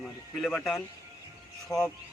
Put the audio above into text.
Play button সব।